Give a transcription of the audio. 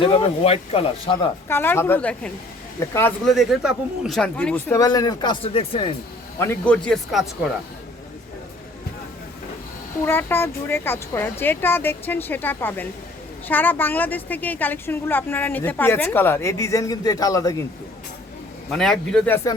যেটা হবে white colour, সাদা। কালারগুলো দেখেন। কাজগুলো দেখলে তো আপু মন শান্তি, বুঝতে পারলেন? এর কাজটা দেখছেন, অনেক গর্জিয়াস কাজ করা, পুরাটা জুড়ে কাজ করা। যেটা দেখছেন সেটা পাবেন। সারা বাংলাদেশ থেকে এই কালেকশনগুলো আপনারা নিতে পারবেন। কালার, এই ডিজাইন কিন্তু এটা আলাদা কিন্তু, মানে এক ভিডিওতে আছে।